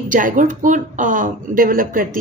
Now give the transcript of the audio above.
Zygote को develop करती।